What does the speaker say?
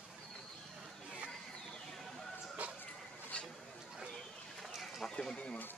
មកខ្ញុំទៅមក។